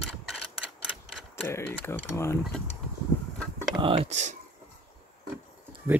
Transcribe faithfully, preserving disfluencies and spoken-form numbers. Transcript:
There you go, come on. Uh, it's a bit